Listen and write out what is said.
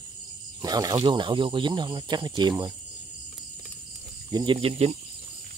Nạo vô có dính không? Nó chắc nó chìm rồi. Dính dính dính dính.